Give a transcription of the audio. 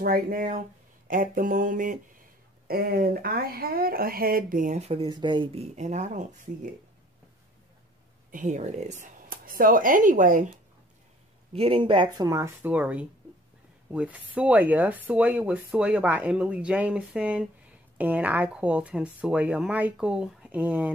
Right now at the moment. And I had a headband for this baby and I don't see it. Here it is. So anyway, getting back to my story with Sawyer. Sawyer was Sawyer by Emily Jameson, and I called him Sawyer Michael. And